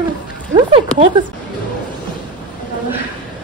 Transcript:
It was like cold this.